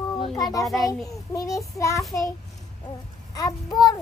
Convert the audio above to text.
މި ބަރަނި. މި ވެސް ރާފެ. އައްބޯ.